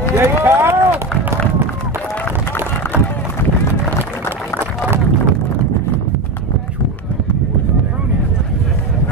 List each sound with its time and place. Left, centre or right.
0.1 s run: right